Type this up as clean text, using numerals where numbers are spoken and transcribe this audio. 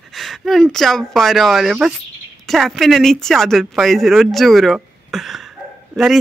Non c'ho parole. Cioè, è appena iniziato il paese, lo giuro. La